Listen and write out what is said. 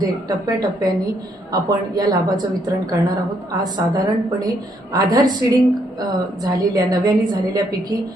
टप्प्याटप्प्याने आपण या लाभाचं वितरण करणार आहोत. आज साधारणपणे आधार सीडिंग झालेल्या, नव्याने झालेल्यापैकी.